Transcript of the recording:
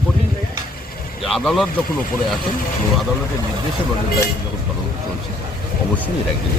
করি যে আদালত যখন ওপরে আছেন এবং আদালতের নির্দেশে নজরদারিতে যখন তদন্ত চলছে, অবশ্যই এর একদিন।